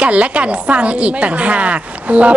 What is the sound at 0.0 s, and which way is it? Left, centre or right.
Speech, right.